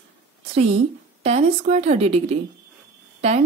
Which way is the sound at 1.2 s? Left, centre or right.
Right.